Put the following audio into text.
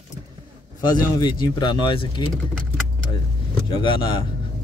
Fazer um vidinho pra nós aqui. Jogar na.